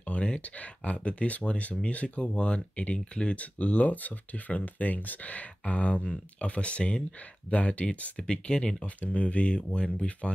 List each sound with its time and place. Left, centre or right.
0.0 s speech: left